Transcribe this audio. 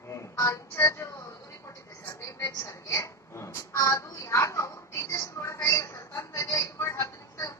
ಆ ಇನ್ಚಾರ್ಜ್ ಇವ್ರಿಗೆ ಕೊಟ್ಟಿದ್ದೆ ಸರ್, ಭೀಮ್ರೇಶ್ ಸರ್ಗೆ. ಅದು ಯಾರು ಅವ್ರು ಟೀಚರ್ಸ್ ನೋಡಕ್ಕಾಗಿಲ್ಲ ಸರ್. ತಂದಾಗೆ ಇದು ಮಾಡಿ 10 ನಿಮಿಷ.